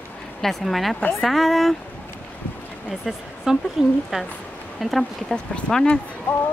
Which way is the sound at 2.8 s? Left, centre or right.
Centre.